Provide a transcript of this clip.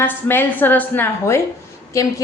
Smell સરસ ના હોય, કેમ કે.